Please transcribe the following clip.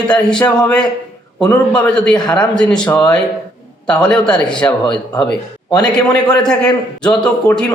তার হিসাব হবে। অনুরূপভাবে যদি হারাম জিনিস হয় তাহলেও তার হিসাব হবে। অনেকে মনে করে থাকেন যত কঠিন।